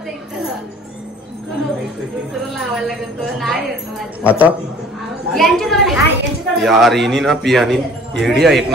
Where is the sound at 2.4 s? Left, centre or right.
Centre.